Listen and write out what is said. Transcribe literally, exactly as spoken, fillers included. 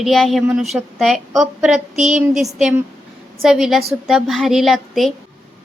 आहे म्हणू शकताय. अप्रतिम दिसते, चवीला सुद्धा भारी लागते.